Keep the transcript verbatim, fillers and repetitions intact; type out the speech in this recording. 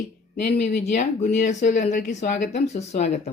నేను మీ విజయ గున్ని రసోలు. అందరికీ స్వాగతం, సుస్వాగతం.